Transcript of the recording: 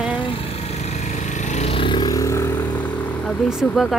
अभी सुबह का।